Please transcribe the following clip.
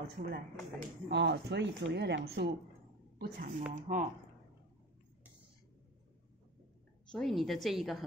出来。哦，所以左右两竖不长哦，哈。所以你的这一个横。